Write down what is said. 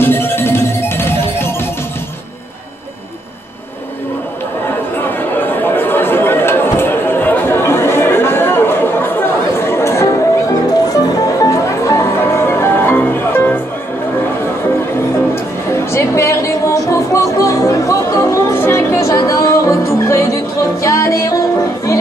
J'ai perdu mon pauvre Coco, Coco mon chien que j'adore, tout près du Trocadéro. Il